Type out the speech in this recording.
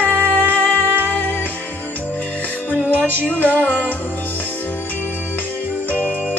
When what you lost.